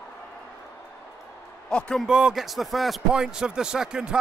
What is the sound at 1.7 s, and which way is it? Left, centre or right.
Speech, centre.